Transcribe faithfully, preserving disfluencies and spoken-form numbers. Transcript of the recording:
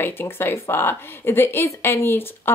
So far. If there is any